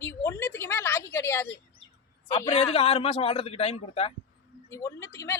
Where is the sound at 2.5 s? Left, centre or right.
Left.